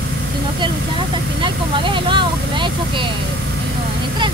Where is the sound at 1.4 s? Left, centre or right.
Centre.